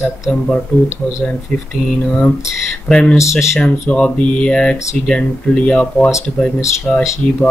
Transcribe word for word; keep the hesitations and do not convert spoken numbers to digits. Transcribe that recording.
September two thousand fifteen. Prime Minister Shinzo Abe accidentally passed by Mister Ishiba.